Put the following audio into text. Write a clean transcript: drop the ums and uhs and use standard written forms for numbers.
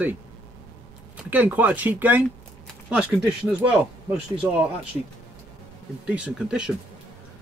Again, quite a cheap game. Nice condition as well. Most of these are actually in decent condition.